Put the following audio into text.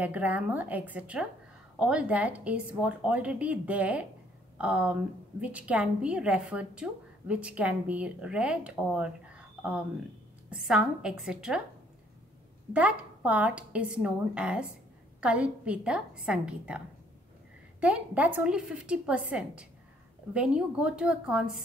Grammar, etc. All that is what already there, which can be referred to, which can be read or sung, etc. That part is known as Kalpita Sangeeta. Then that's only 50%. When you go to a